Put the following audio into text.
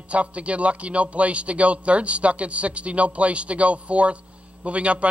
Tough to Get Lucky, no place to go third. Stuck at 60, no place to go fourth. Moving up on